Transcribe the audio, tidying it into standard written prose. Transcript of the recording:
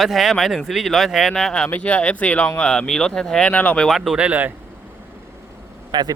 แท้หมายถึงซีรีส์700แท้นะไม่เชื่อ FC ลองมีรถแท้ๆนะลองไปวัดดูได้เลย